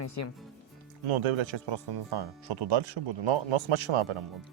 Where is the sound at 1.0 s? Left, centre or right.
Right.